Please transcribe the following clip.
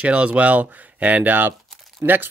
Channel as well. And next.